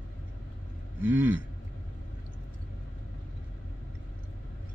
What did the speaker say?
Mmm.